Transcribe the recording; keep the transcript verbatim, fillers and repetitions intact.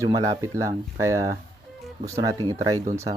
Malapit lang, kaya gusto nating itry doon sa